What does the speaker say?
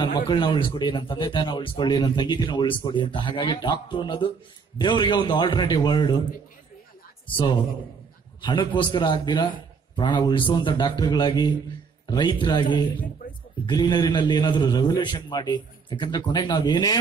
ನನ್ನ ಮಕ್ಕಳನ್ನ ಉಳಿಸ್ಕೊಡಿ, ನನ್ನ ತಂದೆ ತಾಯಿನ ಉಳಿಸ್ಕೊಳ್ಳಿ, ನನ್ನ ತಂಗಿತಿನ ಉಳಿಸ್ಕೊಡಿ ಅಂತ. ಹಾಗಾಗಿ ಡಾಕ್ಟರ್ ಅನ್ನೋದು ದೇವರಿಗೆ ಒಂದು alternative word. So ಹಣಕ್ಕೋಸ್ಕರ ಆಗ್ದಿರಾ ಪ್ರಾಣ ಉಳಿಸುವಂತ ಡಾಕ್ಟರ್ಗಳಾಗಿ, ರೈತರಾಗಿ, ಗ್ರೀನರಿನಲ್ಲಿ ಏನಾದರೂ ರೆವಲ್ಯೂಷನ್ ಮಾಡಿ. ಯಾಕಂದ್ರೆ ಕೊನೆಗೆ ನಾವೇನೇ